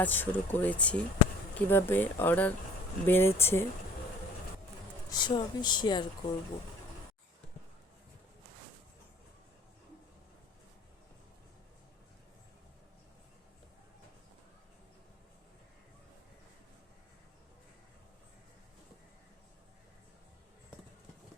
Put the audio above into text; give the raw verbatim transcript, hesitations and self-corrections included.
কাজ শুরু করেছি, কিভাবে অর্ডার বেড়েছে সবই শেয়ার করব।